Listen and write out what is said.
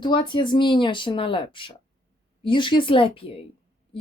Sytuacja zmienia się na lepsze. Już jest lepiej.